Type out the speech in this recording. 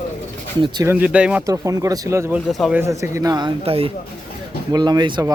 চিরঞ্জিত দা এইমাত্র ফোন করেছিল, বলছে সব এসেছে কি না, তাই বললাম এই সব।